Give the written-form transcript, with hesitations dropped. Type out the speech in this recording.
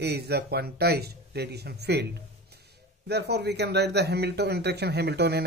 A is the quantized radiation field. Therefore, we can write the interaction Hamiltonian.